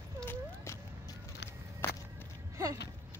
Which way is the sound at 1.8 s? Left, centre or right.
Left.